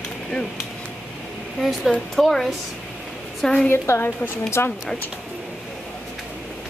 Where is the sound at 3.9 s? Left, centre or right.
Left.